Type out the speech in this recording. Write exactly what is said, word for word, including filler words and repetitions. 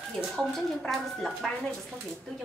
រៀងធំចឹងយើងប្រើមួយស្លឹកបានហើយបើស្លឹករៀងទូច។